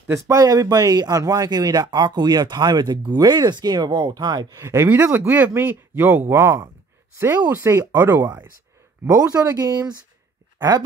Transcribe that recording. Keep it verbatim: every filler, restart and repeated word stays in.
Despite everybody online claiming that Ocarina of Time is the greatest game of all time, if you disagree with me, you're wrong. Say will say otherwise. Most of the games have